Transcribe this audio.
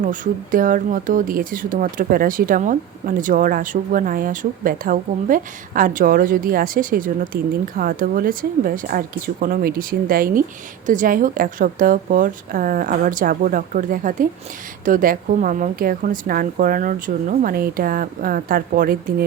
ওষুধ দেওয়ার মতো দিয়েছে শুধুমাত্র প্যারাসিটামল, মানে জ্বর আসুক বা নাই আসুক ব্যথাও কমবে, আর জ্বরও যদি আসে সেই জন্য 3 দিন খাওয়াতে বলেছে, ব্যাস, আর কিছু কোনো মেডিসিন দেয়নি। তো যাই হোক, এক সপ্তাহ পর আবার যাব ডক্টর দেখাতে। তো দেখো মামামকে এখন স্নান করানোর জন্য, মানে এটা তার পরের দিনের।